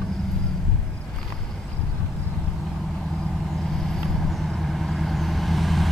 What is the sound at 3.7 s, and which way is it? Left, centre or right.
Vehicle, centre.